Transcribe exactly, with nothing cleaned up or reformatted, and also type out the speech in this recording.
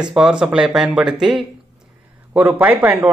Power supply பயன்படுத்தி ஒரு five point.